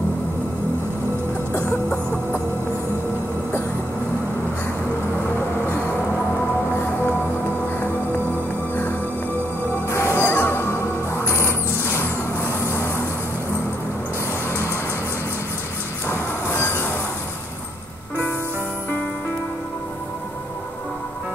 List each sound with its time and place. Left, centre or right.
5.7 s music: left
9.8 s music: left
11.8 s vehicle: left
12.7 s music: left
16.4 s train: left